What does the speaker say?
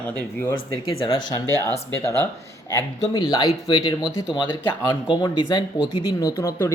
আমাদের ভিউয়ার্সদেরকে যারা সানডে আসবে তারা একদমই লাইট ওয়েটের মধ্যে তোমাদেরকে আনকমন ডিজাইন, প্রতিদিন নতুনত্ব।